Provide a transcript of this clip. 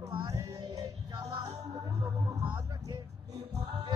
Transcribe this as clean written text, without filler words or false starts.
आ रहे हैं, ये इंशाअल्लाह लोगों को बात रखे।